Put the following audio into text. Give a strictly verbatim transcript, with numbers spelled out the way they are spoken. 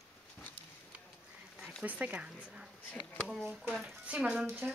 Dai, questa è ganza. Sì, comunque. Sì, ma non c'è.